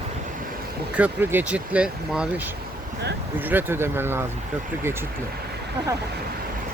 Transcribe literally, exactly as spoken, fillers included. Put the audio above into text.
Bu köprü geçitli Maviş. Ücret ödemen lazım. Köprü geçitli.